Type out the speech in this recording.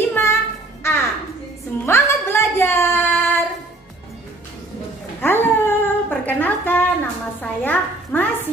5A. Semangat belajar! Halo, perkenalkan nama saya Mas.